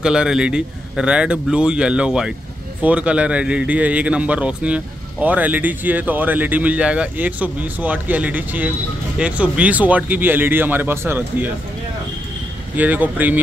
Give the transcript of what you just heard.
Colour LED, red blue yellow white, 4 colour LED है, एक number रोशनी है। और एलईडी चाहिए तो और एलईडी मिल जाएगा। 120 वाट की एलईडी चाहिए, 120 वाट की भी एलईडी हमारे पास रहती है। ये देखो प्रीमियम।